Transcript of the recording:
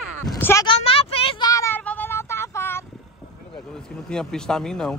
Chegando na pista, galera, vou ver o tavado. Eu disse que não tinha pista a mim, não.